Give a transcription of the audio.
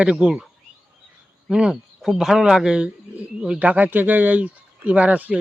এটা গুড়, খুব ভালো লাগে। ওই ঢাকা থেকে এই এবার আসছে।